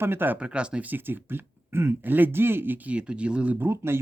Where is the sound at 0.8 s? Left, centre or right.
Right.